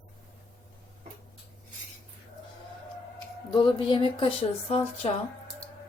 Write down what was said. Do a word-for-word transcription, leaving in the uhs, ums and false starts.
Dolu bir yemek kaşığı salça.